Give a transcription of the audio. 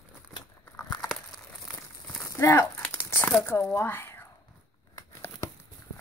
That took a while.